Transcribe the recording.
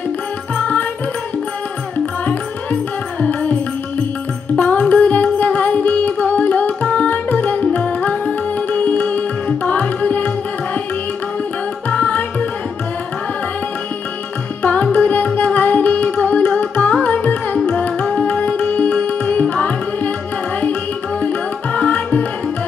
Pandurang Hari बोलो पांडुरंग हरी. पांडुरंग हरी बोलो पांडुरंग हरी. पांडुरंग हरी बोलो पांडुरंग हरी. पांडुरंग हरी बोलो पांडुरंग.